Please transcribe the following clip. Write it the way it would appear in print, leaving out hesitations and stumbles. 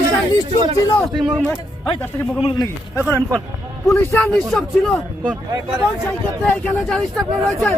নিশ্চুপ ছিল, পুলিশরা নিশ্চুপ ছিল এবং সেই ক্ষেত্রে এখানে যারা স্টাফরা রয়েছে।